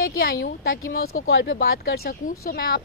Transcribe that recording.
लेके आई हूँ ताकि मैं उसको कॉल पे बात कर सकूँ। सो मैं आप।